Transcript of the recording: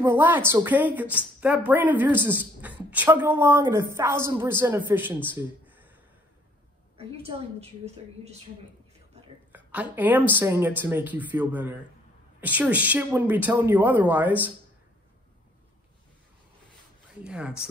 Relax, okay? That brain of yours is chugging along at 1,000% efficiency. Are you telling the truth or are you just trying to make me feel better? I am saying it to make you feel better. I sure as shit wouldn't be telling you otherwise. But yeah, it's